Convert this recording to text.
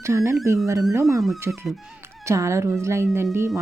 Channel భీమవరంలో మా ముచ్చట్లు. చాలా రోజులైందండి.